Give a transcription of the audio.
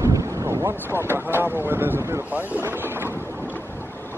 Got one spot in the harbour where there's a bit of bait fish.